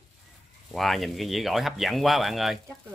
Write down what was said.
Wow, nhìn cái dĩa gỏi hấp dẫn quá bạn ơi.